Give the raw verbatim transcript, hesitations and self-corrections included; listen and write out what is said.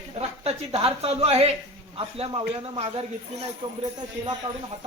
रक्ताची धार चालू आहे. आपल्या मावळ्यानं माघार घेतली नाही. कमरेचा शेला काढून हातात.